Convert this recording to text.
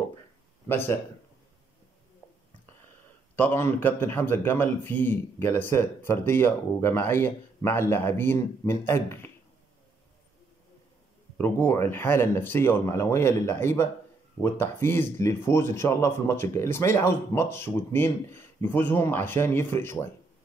مساء. طبعا كابتن حمزة الجمل في جلسات فردية وجماعيه مع اللاعبين من أجل رجوع الحالة النفسية والمعنوية للعيبة والتحفيز للفوز ان شاء الله في الماتش الجاي. الإسماعيلي عاوز ماتش واتنين يفوزهم عشان يفرق شوية.